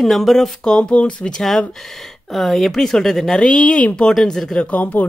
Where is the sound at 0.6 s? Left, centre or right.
Centre.